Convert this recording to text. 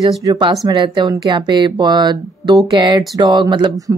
Just जो पास में रहते हैं उनके यहाँ पे दो कैट्स, डॉग, मतलब।